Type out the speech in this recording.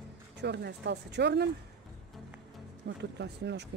Черный остался черным. Вот тут у нас немножко.